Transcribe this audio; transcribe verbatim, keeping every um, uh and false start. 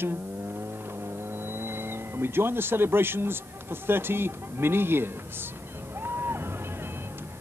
And we join the celebrations for thirty mini years.